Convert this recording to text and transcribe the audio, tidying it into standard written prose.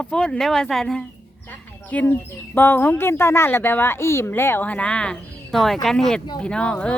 ปุ้นได้ว่าซั่น กินบอกของกินตอนนั้นแหละแบบว่าอิ่มแล้วหั่นนะต่อยกันเห็ดพี่น้องเอ้